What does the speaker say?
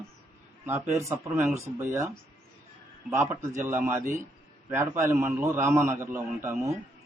నా పేరు సప్రం వెంకట సుబ్బయ్య, బాపట్ల జిల్లా మాది, వేటపాలెం మండలం రామానగర్లో ఉంటాము.